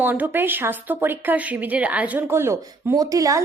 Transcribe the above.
মণ্ডপে স্বাস্থ্য পরীক্ষা শিবিরের আয়োজন করল মতিলাল।